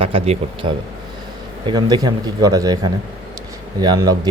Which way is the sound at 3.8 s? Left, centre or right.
Centre.